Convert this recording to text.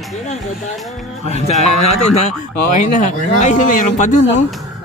Ay, daanan natin ha. Okay na. Ay, meron pa dun, oh.